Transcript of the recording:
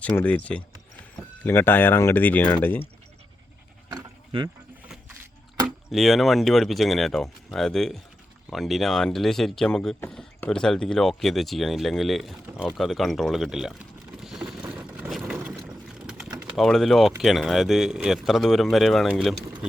ഇങ്ങോട്ട് തിരിച്ച്, അല്ലെങ്കിൽ ടയർ അങ്ങോട്ട് തിരിയണുണ്ടെങ്കിൽ. ലിയോനെ വണ്ടി പഠിപ്പിച്ച് എങ്ങനെയാ കേട്ടോ. അതായത് വണ്ടീനെ ഹാൻഡിൽ ശരിക്കും നമുക്ക് ഒരു സ്ഥലത്തേക്ക് ലോക്ക് ചെയ്ത് വെച്ചിരിക്കണം, ഇല്ലെങ്കിൽ അവൾക്കത് കൺട്രോൾ കിട്ടില്ല. അപ്പോൾ അവളിതിൽ ഓക്കെയാണ്. അതായത് എത്ര ദൂരം വരെ വേണമെങ്കിലും.